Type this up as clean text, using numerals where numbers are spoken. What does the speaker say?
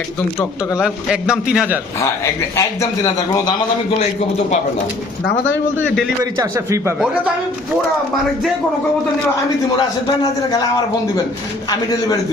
একদম টকটকা লাল, একদম 3000। হ্যাঁ, একদম 3000, কোনো দামাদামি করলে এই কবুতর পাবে না। দামাদামি বলতে যে ডেলিভারি চার্জটা ফ্রি পাবে। ওটা তো আমি পুরো মানে যে কোনো কবুতর নিব আমি দিব, রাশেদ ভাই না দিলে খালি আমার ফোন দিবেন, আমি ডেলিভারি।